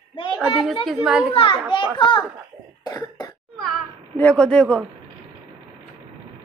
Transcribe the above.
और देखिए इसकी स्माइल दिखाते हैं आपको, दिखाते हैं। देखो देखो।